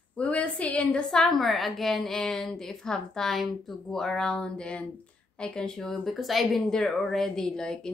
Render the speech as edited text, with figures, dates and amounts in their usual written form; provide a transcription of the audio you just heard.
We will see in the summer again, and if have time to go around and I can show you because I've been there already, like in